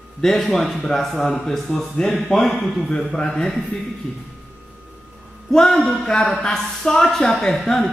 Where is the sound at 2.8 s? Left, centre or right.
Centre.